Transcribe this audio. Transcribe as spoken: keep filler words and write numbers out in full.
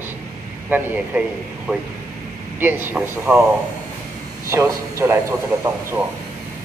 那你也可以回练习的时候休息就来做这个动作。